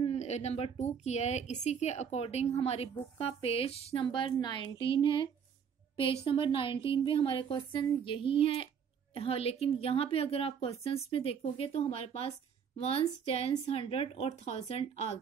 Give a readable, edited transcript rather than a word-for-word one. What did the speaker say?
Number 2 किया है, इसी के अकॉर्डिंग हमारी बुक का पेज नंबर 19 है। पेज नंबर 19 पे हमारे क्वेश्चन यही है, हाँ, लेकिन यहाँ पे अगर आप क्वेश्चंस में देखोगे तो हमारे पास वंस, टेंस, 100 और 1000 आ।